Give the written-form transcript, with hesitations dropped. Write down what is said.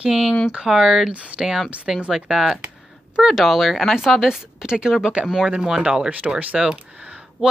Cards, stamps, things like that for $1. And I saw this particular book at more than one dollar store, so.